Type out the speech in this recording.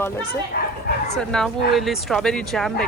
So ನಾವು ಇಲ್ಲಿ strawberry jam.